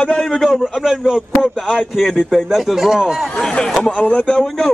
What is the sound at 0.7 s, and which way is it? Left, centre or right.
A man's voice, centre.